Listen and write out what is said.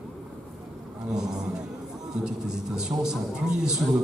Alors, petite hésitation, c'est appuyé sur le